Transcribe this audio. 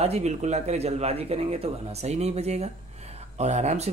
बिल्कुल ना करें, जल्दबाजी करेंगे तो गाना सही नहीं बजेगा और आराम से।